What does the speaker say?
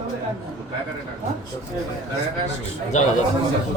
जाऊ जाऊ.